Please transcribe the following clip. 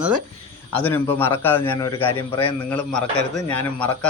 അതിനുമുമ്പ് മറക്കാതെ ഞാനൊരു കാര്യം പറയാം, നിങ്ങളും മറക്കരുത്, ഞാനും മറക്കാതെ.